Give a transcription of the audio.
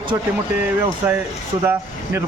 छोटे मोठे व्यवसायसुद्धा.